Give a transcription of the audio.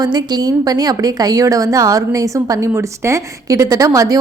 வந்து க்ளீன் பண்ணி அப்படியே கையோட வந்து ஆர்கனைஸும் பண்ணி முடிச்சிட்டேன். கிட்டத்தட்ட மதியம்.